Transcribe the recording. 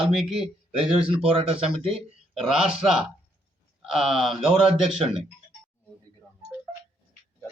Valmiki reservation పోరాట సమితి రాష్ట్ర గౌరవాధ్యక్షుడిని.